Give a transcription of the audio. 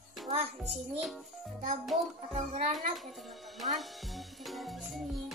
Wah, di sini ada bom atau granat ya teman-teman. Kita taruh di sini.